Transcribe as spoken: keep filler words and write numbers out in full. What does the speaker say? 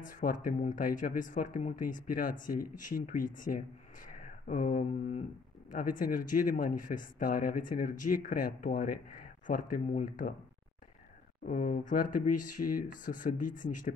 Foarte mult aici, aveți foarte multă inspirație și intuiție. Um, aveți energie de manifestare, aveți energie creatoare foarte multă. Uh, voi ar trebui și să sădiți niște